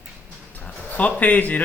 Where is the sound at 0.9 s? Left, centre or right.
Left.